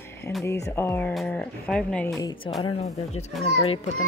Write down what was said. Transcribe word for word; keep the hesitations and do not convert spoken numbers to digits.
And these are five ninety-eight, so I don't know if they're just gonna barely put them.